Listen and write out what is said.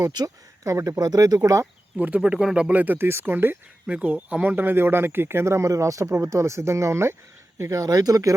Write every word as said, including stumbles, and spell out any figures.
కాబట్టి ప్రతి రైతు కూడా గుర్తుపెట్టుకుని డబ్బులు అయితే తీసుకోండి. మీకు అమౌంట్ అనేది ఇవ్వడానికి కేంద్ర మరియు రాష్ట్ర ప్రభుత్వాలు సిద్ధంగా ఉన్నాయి. ఇక రైతులకు.